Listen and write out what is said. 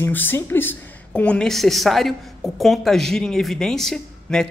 Simples, com o necessário, com o Contagir em evidência, né?